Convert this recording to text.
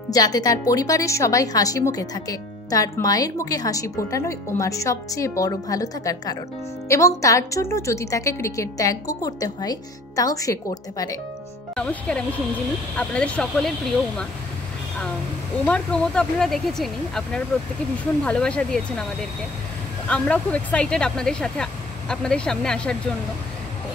যাতে তার পরিবারের সবাই হাসি মুখে থাকে। তার মায়ের মুখে হাসি ফোটানোই উমার সবচেয়ে বড় ভালো থাকার কারণ, এবং তার জন্য যদি তাকে ক্রিকেট ত্যাগও করতে হয় তাও সে করতে পারে। নমস্কার, আমি সঞ্জিনী, আপনাদের সকলের প্রিয় উমা। উমার প্রোমো তো আপনারা দেখেছেনই, আপনারা প্রত্যেকে ভীষণ ভালোবাসা দিয়েছেন আমাদেরকে। আমরাও খুব এক্সাইটেড আপনাদের সাথে আপনাদের সামনে আসার জন্য। তো